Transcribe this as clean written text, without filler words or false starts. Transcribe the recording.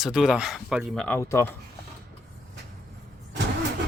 Procedura, palimy auto.